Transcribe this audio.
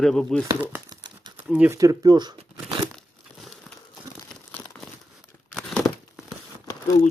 Треба быстро. Не втерпёшь.